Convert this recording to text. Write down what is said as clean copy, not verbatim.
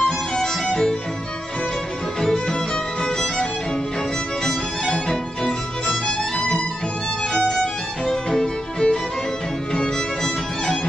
(no speech)